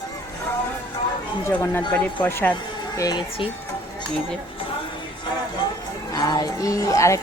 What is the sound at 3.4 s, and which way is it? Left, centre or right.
Speech, left.